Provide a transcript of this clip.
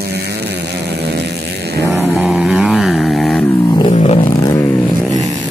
(no speech)